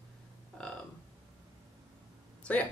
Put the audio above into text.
So yeah.